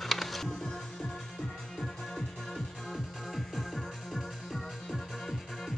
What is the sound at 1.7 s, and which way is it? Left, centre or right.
Music, centre.